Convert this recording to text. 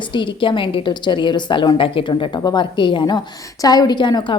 Just ഇരിക്കാൻ വേണ്ടിയിട്ടൊരു ചെറിയൊരു സ്ഥലം ഉണ്ടാക്കിയിട്ടുണ്ട് കേട്ടോ. അപ്പോൾ വർക്ക് ചെയ്യാനോ ചായ കുടിക്കാനോ ഒക്കെ.